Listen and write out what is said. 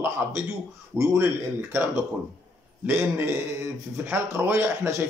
في فيديو ويقول الكلام ده كله، لأن في الحالة الكروية إحنا شايفين.